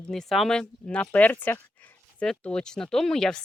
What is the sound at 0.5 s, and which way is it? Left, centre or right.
Speech, left.